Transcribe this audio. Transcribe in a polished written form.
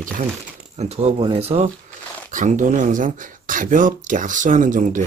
이렇게 한 두어 번 해서 강도는 항상 가볍게 악수하는 정도의.